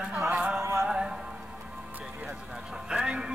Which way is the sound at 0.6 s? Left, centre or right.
Right.